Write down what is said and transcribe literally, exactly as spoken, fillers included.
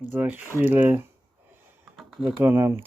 Za chwilę dokonam.